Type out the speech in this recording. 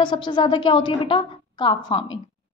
सबसे ज़्यादा क्या होती है बेटा? Carp farming.